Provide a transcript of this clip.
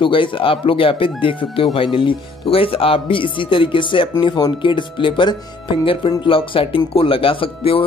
तो गाइस आप लोग यहाँ पे देख सकते हो फाइनली। तो गाइस आप भी इसी तरीके से अपने फ़ोन के डिस्प्ले पर fingerprint lock setting को लगा सकते हो।